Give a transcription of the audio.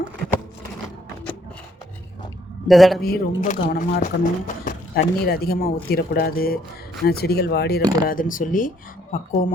இந்த தடவையும் ரொம்ப கவனமாக இருக்கணும். தண்ணீர் அதிகமாக ஊற்றிடக்கூடாது, செடிகள் வாடிடக்கூடாதுன்னு சொல்லி பக்குவமாக.